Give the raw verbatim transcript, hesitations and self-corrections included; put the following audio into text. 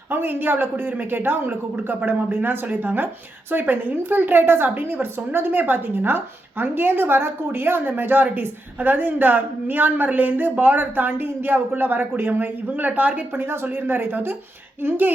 அவங்க இந்தியாவில் குடியுரிமை கேட்டால் அவங்களுக்கு கொடுக்கப்படும் அப்படின்னு தான் சொல்லியிருந்தாங்க. ஸோ இப்போ இந்த இன்ஃபில்ட்ரேட்டர்ஸ் அப்படின்னு இவர் சொன்னதுமே பார்த்தீங்கன்னா, அங்கேருந்து வரக்கூடிய அந்த மெஜாரிட்டிஸ், அதாவது இந்த மியான்மர்லேருந்து பார்டர் தாண்டி இந்தியாவுக்குள்ளே வரக்கூடியவங்க, இவங்களை டார்கெட் பண்ணி தான் சொல்லியிருந்தாரே தவிர்த்து இங்கே.